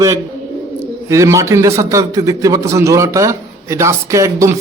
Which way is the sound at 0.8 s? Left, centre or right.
Centre.